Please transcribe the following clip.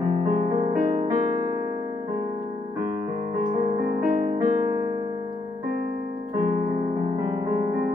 (no speech)